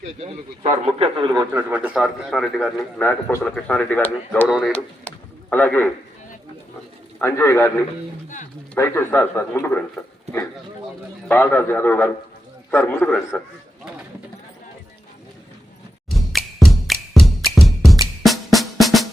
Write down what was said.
Sir ముఖ్య అతిథులుగా వచ్చినటువంటి సార్ కృష్ణారెడ్డి గారిని, మేకపోతుల కృష్ణారెడ్డి గారిని గౌరవనీయులు, అలాగే అంజయ్య గారిని దయచేసి సార్ ముందుకు రండి సార్ ప్లీజ్. బాలరాజు యాదవ్ గారు సార్ ముందుకు రండి సార్.